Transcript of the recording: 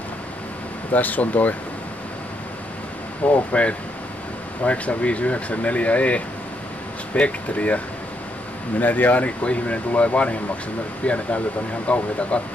Ja tässä on toi HP 8594E Spectriä. Minä tiedän ainakin, kun ihminen tulee vanhemmaksi, niin pienet näytöt on ihan kauheita katsoa.